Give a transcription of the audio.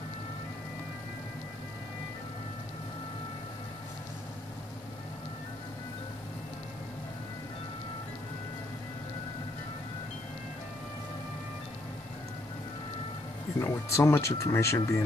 You know, with so much information being